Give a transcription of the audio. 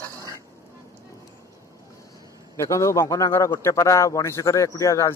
ଦେଖନ୍ତୁ, ବଙ୍କନାଙ୍କର ଗୋଟେ ପାରା ବଣିଶିଖରେ ଏକୁଟିଆ ଚାଲିଛି।